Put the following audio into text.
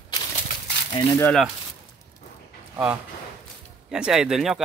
Ayun na, idol, oh. Oh. Yan si idol nyo.